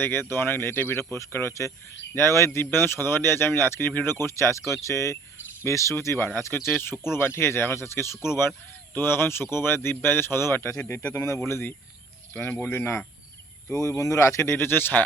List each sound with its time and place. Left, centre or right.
0.0 s speech: left
6.1 s speech: left
12.3 s speech: left
13.7 s speech: left